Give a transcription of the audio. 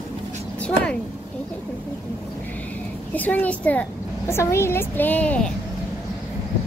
This one. This one is the Sorry, let's play.